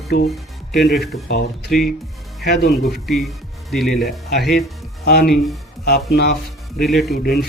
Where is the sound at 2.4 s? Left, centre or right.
Left.